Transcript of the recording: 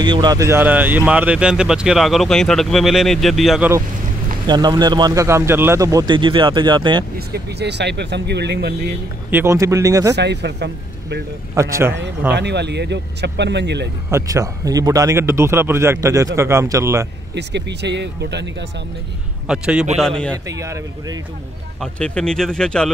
उड़ाते जा रहा है, ये मार देते हैं, इनसे बच के रहा करो, कहीं सड़क पे मिले नहीं, इज्जत दिया करो। यहाँ नवनिर्माण का काम चल रहा है तो बहुत तेज़ी से आते जाते हैं। इसके पीछे साई प्रथम की बिल्डिंग बन रही है जी। ये कौन सी बिल्डिंग है सर? साई प्रथम बिल्डर। अच्छा, भूटानी वाली है जो 56 मंजिल है जी। अच्छा, ये भूटानी का दूसरा प्रोजेक्ट है जिसका काम चल रहा है। इसके पीछे ये भूटानी का सामने जी। अच्छा, ये भूटानी है, तैयार है बिल्कुल, ready to move. अच्छा, इसके नीचे तो शायद चालू।